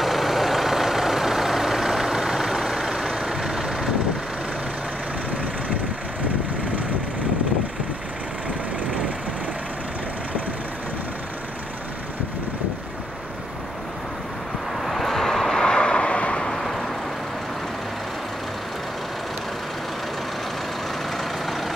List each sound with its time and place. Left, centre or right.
0.0 s vehicle: centre
14.8 s vehicle: centre
15.0 s vehicle: centre
15.6 s vehicle: left
16.5 s vehicle: centre
21.2 s vehicle: centre